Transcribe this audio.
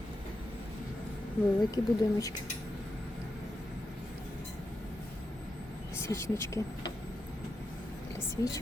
Великі будиночки. Свічнички. Для свічок.